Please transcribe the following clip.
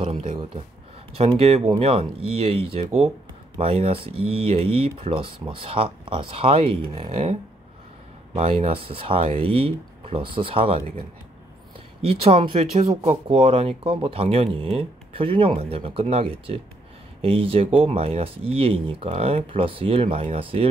처럼 되거든. 전개해 보면 2a제곱 마이너스 2a 플러스 뭐 4, 아 4a네. 마이너스 4a 플러스 4가 되겠네. 2차 함수의 최소값 구하라니까 뭐 당연히 표준형 만들면 끝나겠지. a제곱 마이너스 2a니까 플러스 1 마이너스 1.